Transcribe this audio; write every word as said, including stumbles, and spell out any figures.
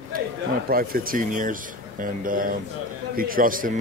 You know, probably fifteen years, and um, he trusts him.